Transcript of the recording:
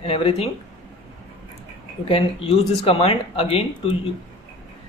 And everything. You can use this command again to.